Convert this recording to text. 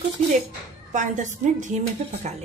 तो फिर एक 5-10 मिनट धीमे पे पका लें।